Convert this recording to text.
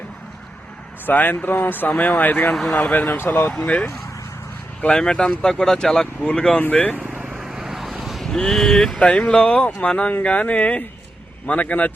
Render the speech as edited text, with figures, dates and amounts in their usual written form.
సాయంత్రం సమయం 5:45 అవుతుంది. క్లైమేట్ అంతా కూడా చాలా కూల్గా ఉంది. ఈ టైంలో మనం కానీ మనకు నచ్చిన